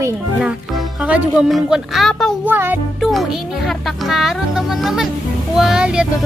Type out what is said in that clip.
Nah, kakak juga menemukan apa? Waduh, ini harta karun teman-teman. Wah, lihat tuh.